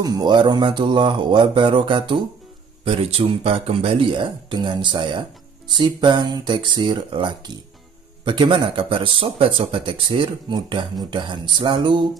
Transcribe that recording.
Warahmatullahi wabarakatuh. Berjumpa kembali ya dengan saya, Si Bang Teksir lagi. Bagaimana kabar sobat-sobat teksir? Mudah-mudahan selalu